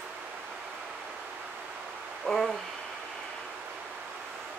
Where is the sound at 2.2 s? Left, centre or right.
Centre.